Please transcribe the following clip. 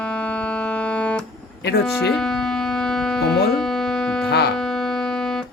এটা হচ্ছে কোমল ধা।